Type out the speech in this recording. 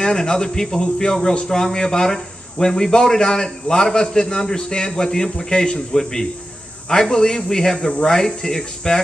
And other people who feel real strongly about it. When we voted on it, a lot of us didn't understand what the implications would be. I believe we have the right to expect.